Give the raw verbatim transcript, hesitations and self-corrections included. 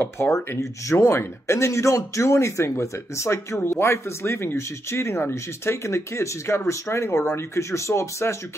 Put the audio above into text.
Apart and you join, and then you don't do anything with it. It's like your wife is leaving you. She's cheating on you. She's taking the kids. She's got a restraining order on you because you're so obsessed you